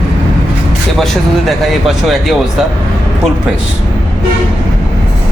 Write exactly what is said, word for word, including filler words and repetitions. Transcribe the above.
এ পাশে যদি দেখাই, এ পাশেও একই অবস্থা, ফুল ফ্রেশ।